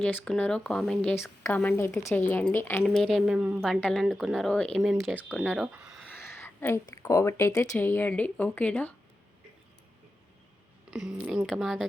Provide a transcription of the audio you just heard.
చేసుకున్నారో కామెంట్ అయితే చేయండి. అండ్ మీరు ఏమేమి వంటలు వండుకున్నారో, ఏమేమి చేసుకున్నారో అయితే కామెంట్ అయితే చేయండి, ఓకేనా? ఇంకా మాది.